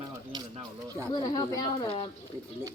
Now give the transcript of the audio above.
มาหอดเฮือนแล้วเน่าโลด เมื่อนั้นเฮาไปเอาเลย เป็นเละ